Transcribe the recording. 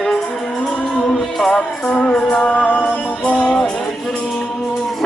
Satnam Waheguru.